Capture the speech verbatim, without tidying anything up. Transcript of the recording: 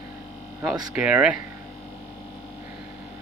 That was scary.